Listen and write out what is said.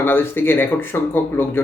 বাংলাদেশ থেকে রেকর্ড সংখ্যক লোকজন।